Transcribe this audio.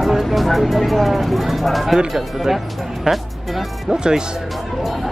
Welcome to the... Huh? No choice.